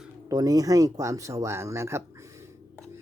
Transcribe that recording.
ตัวนี้ให้ความสว่างนะครับ